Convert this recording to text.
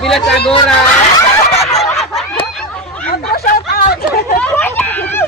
Village Agora. Otro shout out.